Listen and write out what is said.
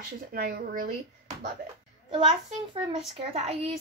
And I really love it. The last thing for mascara that I use